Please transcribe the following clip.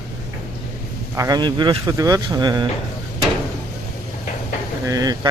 আগামী বৃহস্পতিবার।